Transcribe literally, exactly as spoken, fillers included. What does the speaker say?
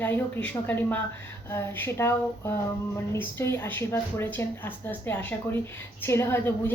যাই হোক, কৃষ্ণকালী মা সেটাও নিশ্চয়ই আশীর্বাদ করেছেন। আস্তে আস্তে আশা করি ছেলে হয়তো বুঝে।